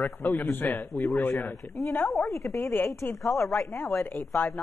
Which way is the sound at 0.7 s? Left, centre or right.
Centre.